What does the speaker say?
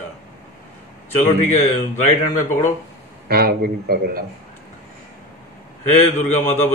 चलो ठीक है, राइट हैंड में पकड़ो। हाँ, गुरु पकड़ा। हे दुर्गा माता।